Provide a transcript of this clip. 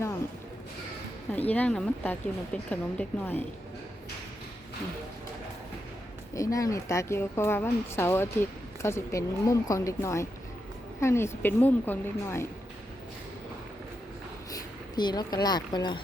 น้อง อีนางน่ะมันตักอยู่น่ะเป็นขนมเด็กน้อย อีนางนี่ตักอยู่เพราะว่าวันเสาร์อาทิตย์เขาสิเป็นมุมของเด็กน้อย ทางนี้สิเป็นมุมของเด็กน้อย พี่เราก็ลากไปแล้ว